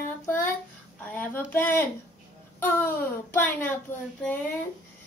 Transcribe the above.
Pineapple. I have a pen. Oh, pineapple pen.